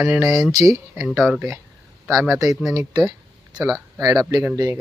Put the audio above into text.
आणि नयनची एन्टॉर्क आहे. तर आम्ही आता इथनं निघतोय. चला, राईड आपली कंटिन्यू.